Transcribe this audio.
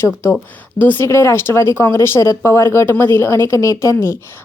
शकतो. दुसरीकडे राष्ट्रवादी काँग्रेस शरद पवार गटमधील अनेक नेत्यांनी.